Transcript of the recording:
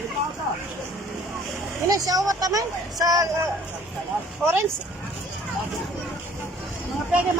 Ini siya uwat tamay sa orange. Mga pwede.